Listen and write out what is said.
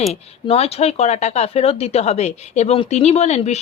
96 করা টাকা ফেরত দিতে হবে এবং তিনি বলেন,